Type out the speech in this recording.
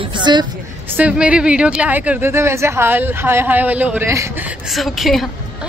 सिर्फ मेरी वीडियो के लिए हाई करते थे, वैसे हाल हाय हाय वाले हो रहे हैं सबके यहाँ।